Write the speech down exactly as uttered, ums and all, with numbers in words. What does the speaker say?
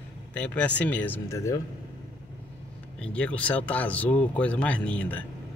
Tempo é assim mesmo, entendeu? Tem dia que o céu tá azul, coisa mais linda.